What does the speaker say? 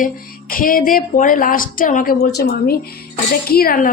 খেয়ে দিয়ে পরে লাস্টে আমাকে বলছে, মামি এটা কী রান্না?